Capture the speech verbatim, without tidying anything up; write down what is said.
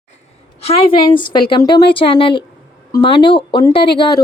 Hi friends, welcome to my channel. Manu ఒంటరిగా.